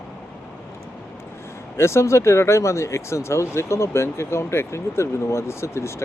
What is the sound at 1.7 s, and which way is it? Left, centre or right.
Speech, left.